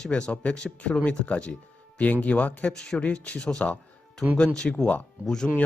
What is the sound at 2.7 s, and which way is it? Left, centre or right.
Speech, centre.